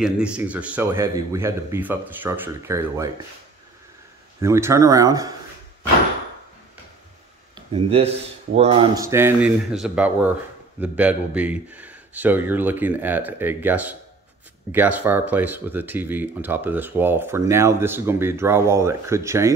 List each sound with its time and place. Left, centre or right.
0.0 s speech: centre
4.4 s speech: centre
7.5 s speech: right